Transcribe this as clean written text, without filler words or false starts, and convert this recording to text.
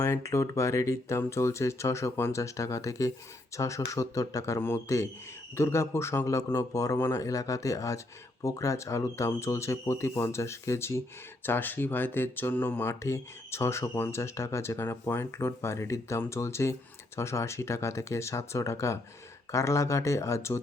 Point load বা রেডির দাম চলছে 650 টাকা থেকে 670 টাকার মধ্যে। দুর্গাপুর সংলগ্ন বড়মানা এলাকাতে আজ পোখরাজ আলুর দাম চলছে প্রতি 50 কেজি চাষি ভাইদের জন্য মাঠে 650 টাকা, যেখানে পয়েন্ট লোড বা রেডির দাম চলছে 680 টাকা থেকে 700 টাকা। কারলাঘাটে আজ।